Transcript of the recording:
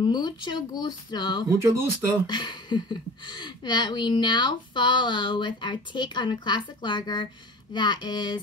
Mucho gusto. Mucho gusto. That we now follow with our take on a classic lager that is